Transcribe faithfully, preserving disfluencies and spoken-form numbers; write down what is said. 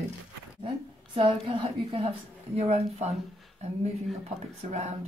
Then, so I hope you can have your own fun and moving your puppets around.